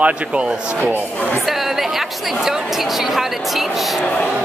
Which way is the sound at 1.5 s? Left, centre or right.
Centre.